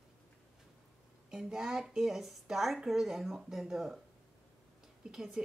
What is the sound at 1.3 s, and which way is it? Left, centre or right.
A woman's voice, centre.